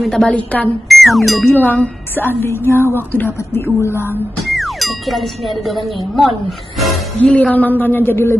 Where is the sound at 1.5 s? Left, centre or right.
Left.